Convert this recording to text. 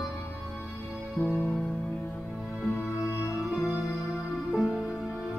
(no speech)